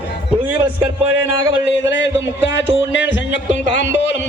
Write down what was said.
పూజస్కర్పూరే నాగవల్లి దలే ముక్తా చూర్ణేన సంయుక్తం తాంబూలం.